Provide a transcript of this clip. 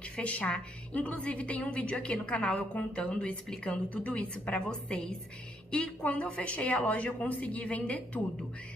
Que fechar. Inclusive tem um vídeo aqui no canal eu contando e explicando tudo isso pra vocês. E quando eu fechei a loja eu consegui vender tudo.